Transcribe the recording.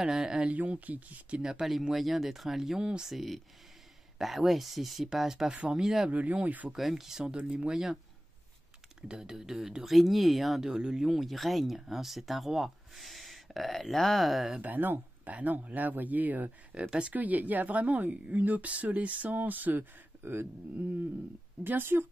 Un lion qui n'a pas les moyens d'être un lion, c'est... Bah ouais, c'est pas formidable. Le lion, il faut quand même qu'il s'en donne les moyens de régner. Hein, le lion, il règne, hein, c'est un roi. Là, bah non, là, vous voyez, parce qu'il y a vraiment une obsolescence. Bien sûr.